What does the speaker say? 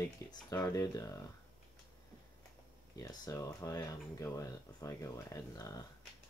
Get started. Yeah, so if I go ahead and